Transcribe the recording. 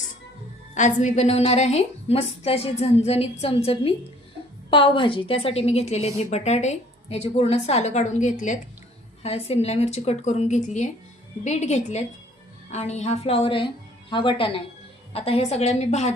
आज मी बनवणार आहे मस्त अशी झणझणीत चमचमीत पावभाजी. त्यासाठी मी घेतलेले आहेत हे बटाटे, याचे पूर्ण सालं काढून घेतलेत. हा सिमला मिरची कट करून घेतली आहे, बीट घेतलेत आणि हा फ्लॉवर आहे, हा वाटाणा आहे. आता हे सगळ्या मी भाज्या.